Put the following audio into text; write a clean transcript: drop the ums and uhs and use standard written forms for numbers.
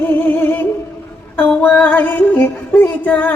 เอาไว้ในใจ